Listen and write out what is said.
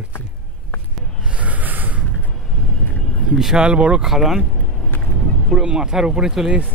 বিশাল বড় খাদান, পুরো মাথার উপরে চলে এসেছে।